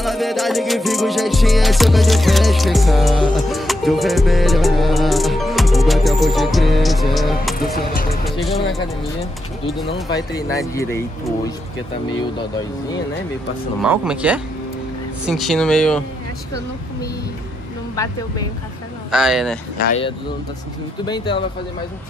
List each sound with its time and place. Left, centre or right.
0.0 s music: centre
7.5 s speech: left
8.4 s music: centre
10.0 s speech: centre
13.8 s music: centre
19.0 s music: centre